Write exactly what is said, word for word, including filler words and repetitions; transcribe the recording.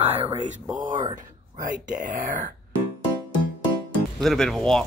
Erase board right there. A little bit of a walk.